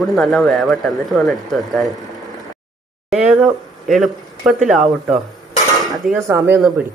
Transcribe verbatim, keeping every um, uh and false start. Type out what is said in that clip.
കൂടി നല്ല വേവട്ടെ, എന്നിട്ട് വേണം എടുത്ത് വെക്കാൻ. വേഗം എളുപ്പത്തിലാവും കേട്ടോ, അധികം സമയമൊന്നും പിടിക്കും.